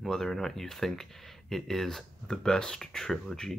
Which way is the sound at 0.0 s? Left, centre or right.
Centre.